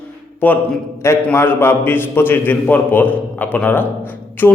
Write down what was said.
পর 1 মাস বা 20-25 দিন পর পর আপনারা চুন।